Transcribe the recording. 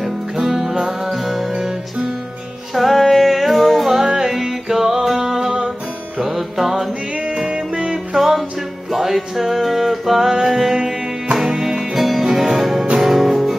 ก็บคำลา ที่ ใช้เอาไว้ก่อนเพราะตอนนี้ไม่พร้อมจะปล่อยเธอไป